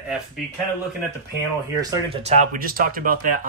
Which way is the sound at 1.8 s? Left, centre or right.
Centre.